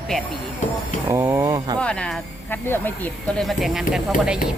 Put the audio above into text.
8 ปี อ๋อครับ พ่อน่ะคัดเลือกไม่ติดก็เลยมาแต่งงานกันเขาก็ได้